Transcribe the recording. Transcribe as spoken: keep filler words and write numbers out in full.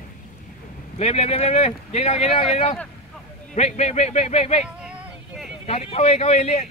Play, play, play, play, play. Get it down, get it down, get it down. Break, break, break, break, break, break. Kau, kau, kau, lihat.